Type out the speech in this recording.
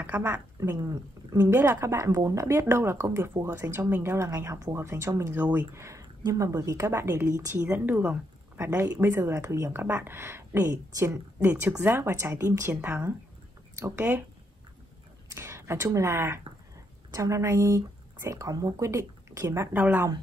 Các bạn, mình biết là các bạn vốn đã biết đâu là công việc phù hợp dành cho mình, đâu là ngành học phù hợp dành cho mình rồi. Nhưng mà bởi vì các bạn để lý trí dẫn đường, và đây bây giờ là thời điểm các bạn để trực giác và trái tim chiến thắng. Ok. Nói chung là trong năm nay sẽ có một quyết định khiến bạn đau lòng.